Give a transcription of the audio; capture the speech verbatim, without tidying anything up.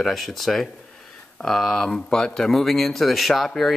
I should say. Um, but uh, moving into the shop area.